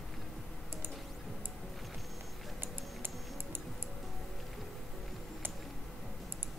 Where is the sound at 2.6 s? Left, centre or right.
Right.